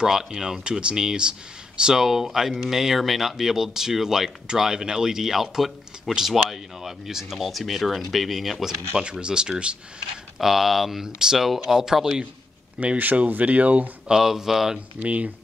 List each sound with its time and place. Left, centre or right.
0.0 s speech: centre
8.9 s speech: right
10.4 s speech: centre
12.8 s speech: right
14.0 s speech: centre
15.0 s speech: right